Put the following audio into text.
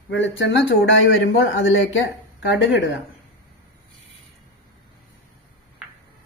വെളിച്ചെണ്ണ ചൂടായി വരുമ്പോൾ അതിലേക്ക് കടുകിടുക.